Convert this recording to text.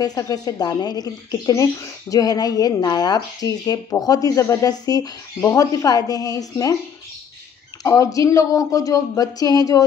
सफ़ेद से दाने हैं, लेकिन कितने जो है ना ये नायाब चीज़ है, बहुत ही ज़बरदस्त सी, बहुत ही फ़ायदे हैं इसमें। और जिन लोगों को जो बच्चे हैं जो।